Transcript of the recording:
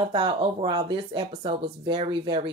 I thought overall this episode was very, very